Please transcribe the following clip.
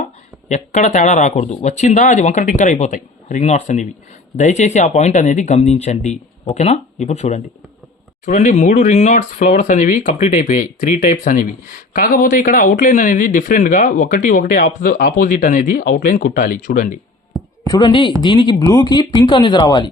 ఎక్కడ తేడా రాకూడదు. వచ్చిందా అది వంకర టింకర అయిపోతాయి రింగ్ నాట్స్ అనేవి. దయచేసి ఆ పాయింట్ అనేది గమనించండి. ఓకేనా? ఇప్పుడు చూడండి, 3 ring NATS flowers అనేవి కంప్లీట్ అయిపోయాయి, 3 టైప్స్ అనేవి. కాకపోతే ఇక్కడ అవుట్లైన్ అనేది డిఫరెంట్గా ఒకటి ఒకటి ఆపోజిట్ అనేది అవుట్లైన్ కుట్టాలి. చూడండి, దీనికి బ్లూకి పింక్ అనేది రావాలి.